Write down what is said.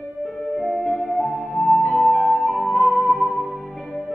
(no speech)